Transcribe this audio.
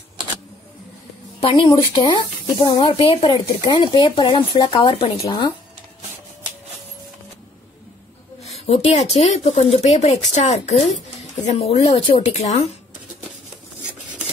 பண்ணி முடிச்சிட்டேன். இப்போ நான் ஒரு பேப்பர் எடுத்திருக்கேன். இந்த பேப்பர் எல்லாம் ஃபுல்லாக கவர் பண்ணிக்கலாம். ஒட்டியாச்சு. இப்போ கொஞ்சம் பேப்பர் எக்ஸ்ட்ரா இருக்கு, இதை நம்ம உள்ள வச்சு ஒட்டிக்கலாம்.